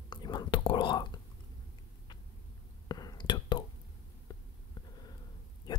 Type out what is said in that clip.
今のところは、ちょっとや。